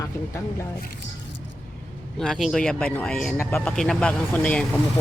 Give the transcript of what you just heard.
Aking tanglad. Ang aking guyabano, ayan. Napapakinabangan ko na yan. Kumukuha.